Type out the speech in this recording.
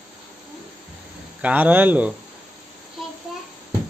कहाँ रहेलू?